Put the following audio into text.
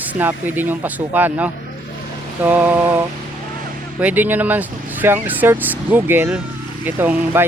Na pwede nyong pasukan, no? So pwede nyo naman siyang i-search Google itong.